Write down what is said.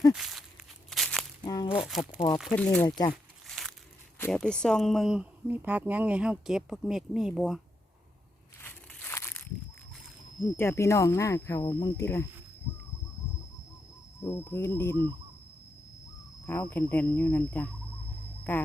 ย่างเลาะขอบๆ เพิ่นนี่แหละจ้ะ เดี๋ยวไปส่องเบิ่ง มีผักหยังให้เฮาเก็บ ผักเม็กมีบ่ นี่จ้ะพี่น้อง นาเขาเบิ่งติล่ะ ดูพื้นดิน ขาวแข็งแดนอยู่นั่นจ้ะ